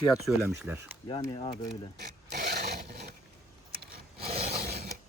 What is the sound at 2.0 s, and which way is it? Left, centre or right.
Filing, right.